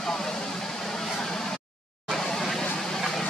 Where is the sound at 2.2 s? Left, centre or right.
Centre.